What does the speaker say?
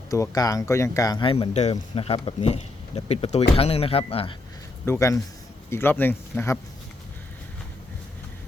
ตัวกลางก็ยังกลางให้เหมือนเดิมนะครับ แบบนี้เดี๋ยวปิดประตูอีกครั้งหนึ่งนะครับ ดูกันอีกรอบหนึ่งนะครับ